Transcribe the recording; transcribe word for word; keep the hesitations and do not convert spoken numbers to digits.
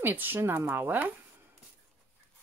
Trzy na małe.